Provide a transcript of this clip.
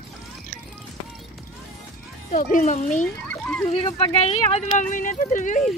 तो अभी मम्मी ध्रुवी को पकड़ ली आज मम्मी ने तो ध्रुवी।